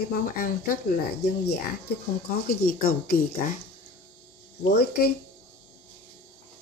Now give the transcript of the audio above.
Cái món ăn rất là dân dã chứ không có cái gì cầu kỳ cả. Với cái.